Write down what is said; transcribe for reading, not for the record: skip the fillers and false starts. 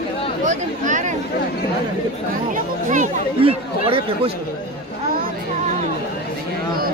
पकड़ के फेंको इसको।